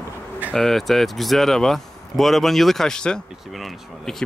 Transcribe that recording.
Evet, güzel araba. Bu arabanın yılı kaçtı? 2013 model.